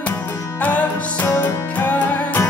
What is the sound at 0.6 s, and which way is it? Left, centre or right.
Music, left.